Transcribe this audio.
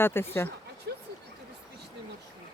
А чого це не туристичний маршрут?